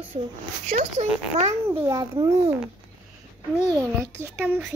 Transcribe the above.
Yo soy fan de Admin. Miren, aquí estamos.